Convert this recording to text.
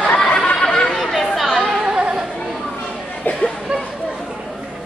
Pesan.